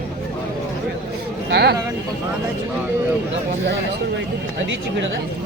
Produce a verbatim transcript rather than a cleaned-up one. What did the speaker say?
দিচ্ছি ভিডিওতে।